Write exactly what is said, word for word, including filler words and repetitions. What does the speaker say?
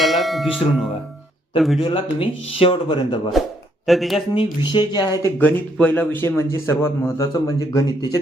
विसरू नका. तर व्हिडिओला तुम्ही शेवटपर्यंत पहा. तर त्याच्यात विषय जे आहे ते गणित. पहिला विषय म्हणजे सर्वात महत्त्वाचं म्हणजे गणित. त्याच्यात.